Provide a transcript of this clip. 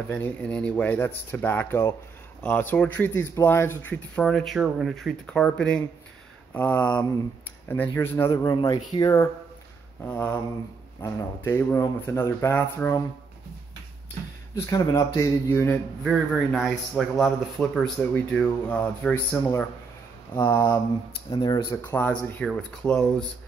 In any way. That's tobacco. So we'll treat these blinds, we'll treat the furniture, we're going to treat the carpeting. And then here's another room right here. I don't know, day room with another bathroom. Just kind of an updated unit. Very, very nice. Like a lot of the flippers that we do, it's very similar. And there is a closet here with clothes.